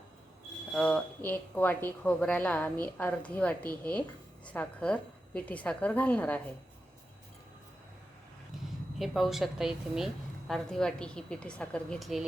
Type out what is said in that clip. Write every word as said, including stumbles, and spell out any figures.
एक वाटी खोबऱ्याला मी अर्धी वाटी हे साखर, पिठी साखर घालणार आहे. हे पाहू शकता, इथे मी अर्धी वाटी ही पिठी साखर घेतलेली.